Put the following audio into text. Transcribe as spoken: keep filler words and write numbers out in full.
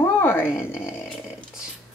More in it.